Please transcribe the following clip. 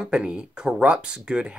Company corrupts good